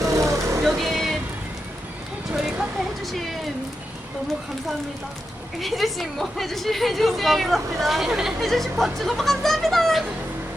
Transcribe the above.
여기 저희 카페 해주신 너무 감사합니다. 해주신 뭐 해주신 너무 감사합니다. 해주신 버츠 너무 감사합니다.